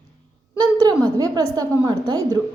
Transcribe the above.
ನಂತರ ಮದುವೆ ಪ್ರಸ್ತಾಪ ಮಾಡ್ತಾ ಇದ್ರು.